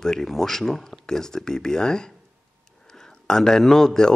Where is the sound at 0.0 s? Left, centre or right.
Centre.